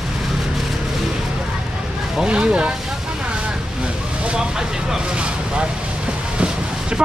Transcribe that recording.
红鱼我。我把它排解掉了啦。来。